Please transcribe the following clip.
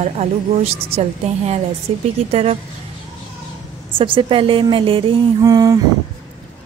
आलू गोश्त। चलते हैं रेसिपी की तरफ। सबसे पहले मैं ले रही हूँ।